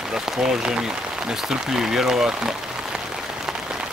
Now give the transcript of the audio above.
Raspoloženi, nestrpljivi vjerovatno.